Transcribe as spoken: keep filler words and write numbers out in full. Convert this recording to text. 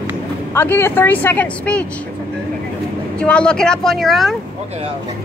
I'll give you a thirty second speech. Do you want to look it up on your own? Okay.